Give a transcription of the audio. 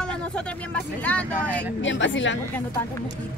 Nosotros bien vacilando. Bien vacilando. Porque ando tanto mosquito.